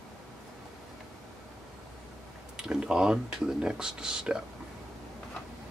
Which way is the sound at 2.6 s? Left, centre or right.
Centre.